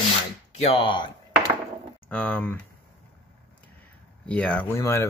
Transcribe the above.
My god. Yeah, we might have.